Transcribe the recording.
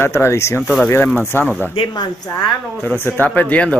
La tradición todavía del manzano, ¿da? De manzano. Pero se está perdiendo.